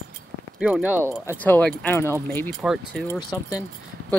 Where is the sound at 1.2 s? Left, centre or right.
Centre.